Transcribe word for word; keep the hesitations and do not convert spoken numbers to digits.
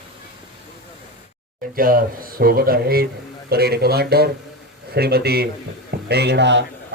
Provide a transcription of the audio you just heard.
त्यांच्या सोबत आहेत परेड कमांडर श्रीमती मेघना.